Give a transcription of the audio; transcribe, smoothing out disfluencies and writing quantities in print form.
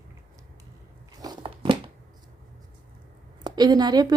இது நிறைய பேர்.